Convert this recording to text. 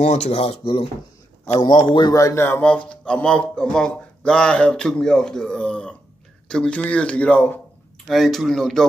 Going to the hospital. I can walk away right now. I'm off. God have took me off the, took me 2 years to get off. I ain't tooting no dope.